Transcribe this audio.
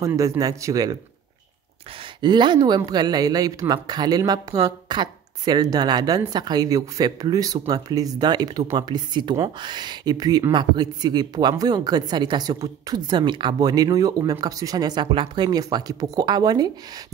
Dòz natirèl. La nou wè m pran lay lan epi tou m ap kale l, m ap pran 4 sèl dan ladan l, sa ka rive ou fè plis, ou pran plis dan epi tou ou pran plis sitwon. Epi m ap retire po a. M voye yon grand salitasyon pou tout zanmi abòne nou yo, ou menm k ap swiv chanèl sa pou la premyè fwa ki poko abòne.